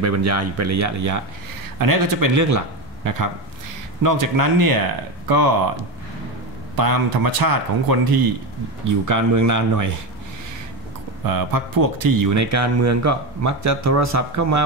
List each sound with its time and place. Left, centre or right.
0.0 s speech: right
6.8 s speech: right
11.2 s speech: right